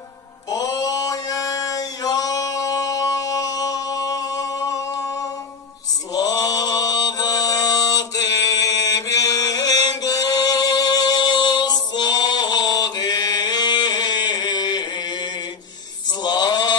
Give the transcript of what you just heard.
Поея. Слава Тебе, Господи. Слава.